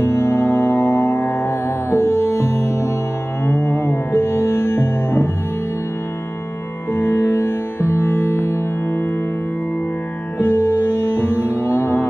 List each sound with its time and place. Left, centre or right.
0.0 s music: left
6.9 s music: left
10.4 s music: left